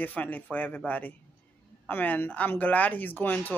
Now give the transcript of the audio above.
Differently for everybody. I mean, I'm glad he's going to.